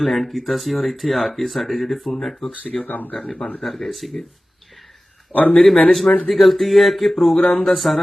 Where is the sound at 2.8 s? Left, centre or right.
Left.